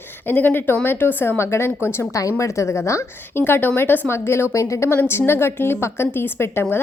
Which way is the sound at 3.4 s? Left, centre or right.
Left.